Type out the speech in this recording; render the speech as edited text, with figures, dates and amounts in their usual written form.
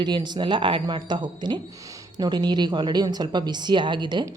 ಇಂಗ್ರೀಡಿಯೆಂಟ್ಸ್ನೆಲ್ಲ add ಮಾಡ್ತಾ ಹೋಗ್ತೀನಿ. ನೋಡಿ, ನೀರಿಗೆ ಆಲ್ರೆಡಿ ಒಂದು ಸ್ವಲ್ಪ ಬಿಸಿ ಆಗಿದೆ.